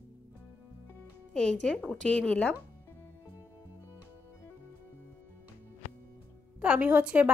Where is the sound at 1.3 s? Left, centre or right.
Centre.